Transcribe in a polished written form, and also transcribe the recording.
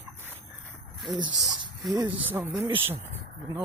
He's on the mission, you know.